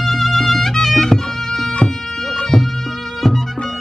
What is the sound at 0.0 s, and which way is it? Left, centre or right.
Music, centre.